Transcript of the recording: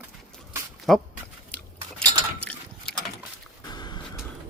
Hop.